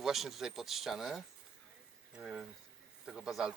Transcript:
Właśnie tutaj pod ścianę tego bazaltu.